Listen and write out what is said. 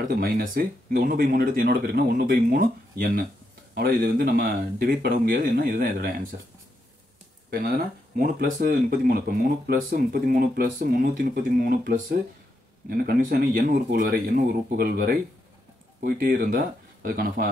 அடுத்து மைனஸ் இந்த 1/3 எடுத்து என்னோட பேருக்குன்னா 1/3 n. அவ்வளோ. இது வந்து நம்ம டிவைட் பண்ண முடியாது. என்ன இதுதான் இதோட ஆன்சர். இப்போ என்னதுன்னா 3 ப்ளஸ் 33, இப்போ 3 ப்ளஸ் 33 ப்ளஸ் 333 ப்ளஸ் என்ன கண்டிஷன் என் உறுப்புகள் வரை, என் உறுப்புகள் வரை போயிட்டே இருந்தால் அதுக்கான.